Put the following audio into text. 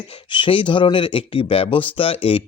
সেই ধরনের একটি ব্যবস্থা এই।